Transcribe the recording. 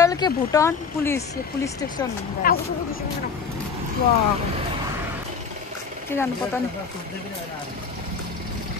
के भुटान पुलिस, यो police station. वाह, के जानु पता नहीं।